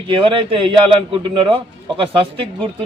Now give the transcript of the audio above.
ఎవరైతే వేయాలనుకుంటున్నారో ఒక స్వస్తిక్ గుర్తు.